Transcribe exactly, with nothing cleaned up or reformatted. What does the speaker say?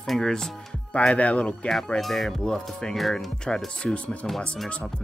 Fingers by that little gap right there and blew off the finger and tried to sue Smith and Wesson or something.